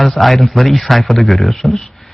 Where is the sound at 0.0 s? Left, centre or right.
Centre.